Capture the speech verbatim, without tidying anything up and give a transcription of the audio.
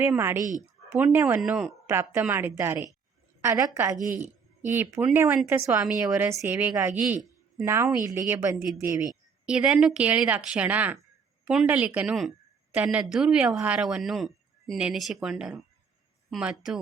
ಮಾಡಿ ಪುಣ್ಯವನ್ನು ಪ್ರಾಪ್ತ ಮಾಡಿದ್ದಾರೆ. ಅದಕ್ಕಾಗಿ ಈ ಪುಣ್ಯವಂತ ಸ್ವಾಮಿಯವರ ಸೇವೆಗಾಗಿ ನಾವು ಇಲ್ಲಿಗೆ ಬಂದಿದ್ದೇವೆ. ಇದನ್ನು ಕೇಳಿದಾಕ್ಷಣ ಪುಂಡಲೀಕನು ತನ್ನ ದುರ್ವ್ಯವಹಾರವನ್ನು ನೆನೆಸಿಕೊಂಡನು ಮತ್ತು.